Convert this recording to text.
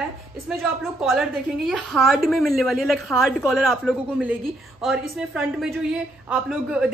इसमें जो आप लोग कॉलर देखेंगे ये हार्ड में मिलने वाली है, like hard collar आप लोगों को मिलेगी। और इसमें फ्रंट में जो ये आप लोग